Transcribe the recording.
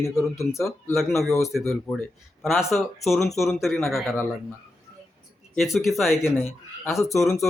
जेणेकरून तुमचं लग्न व्यवस्थित होईल पुढे. पण असं चोरून चोरून तरी नका करा लग्न. हे चुकीचं आहे की नाही? असं चोरून चोरून.